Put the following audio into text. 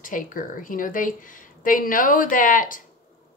Taker. You know, they know that.